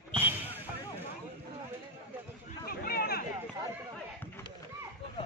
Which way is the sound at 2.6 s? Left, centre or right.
Left.